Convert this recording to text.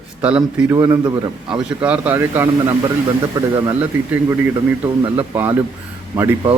സ്ഥലം തിരുവനന്തപുരം. ആവശ്യക്കാർ താഴെ കാണുന്ന നമ്പറിൽ ബന്ധപ്പെടുക. നല്ല തീറ്റയും കൂടി ഇടനീട്ടവും നല്ല പാലും മടിപ്പവർ.